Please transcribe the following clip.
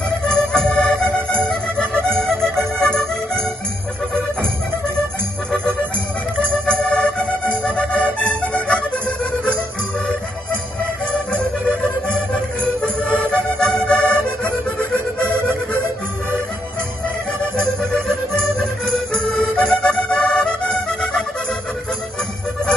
(no speech)